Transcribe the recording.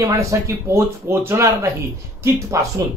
माणसाची पोहोचणार नाही तिथपासून.